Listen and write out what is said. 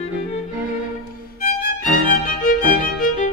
(no speech)